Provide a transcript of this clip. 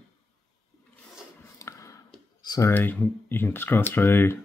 So you can scroll through.